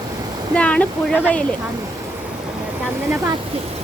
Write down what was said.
ഇതാണ് പുഴവയൽ. ചന്ദനപാച്ചി.